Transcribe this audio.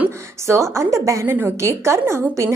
So அந்த பேனை நோக்கி கருணாவும் பின்னாடி.